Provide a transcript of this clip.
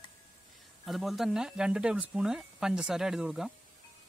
അതുപോലെ തന്നെ 2 table spoon പഞ്ചസാര ആഡ് ചെയ്ത് കൊടുക്കാം.